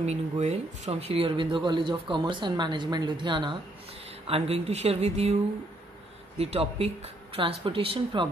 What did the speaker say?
Meenu Goel from Shri Aurobindo College of Commerce and Management, Ludhiana. I'm going to share with you the topic transportation problem.